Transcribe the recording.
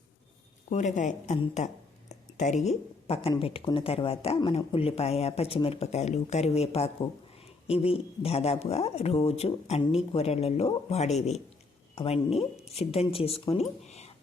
కూరగాయ అంతా తరిగి పక్కన పెట్టుకున్న తర్వాత మనం ఉల్లిపాయ, పచ్చిమిరపకాయలు, కరివేపాకు ఇవి దాదాపుగా రోజు అన్ని కూరలలో వాడేవి. అవన్నీ సిద్ధం చేసుకొని.